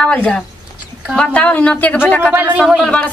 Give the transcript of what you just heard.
आवल जा। बताओ हिनते के बेटा कतना संकल बड़ा।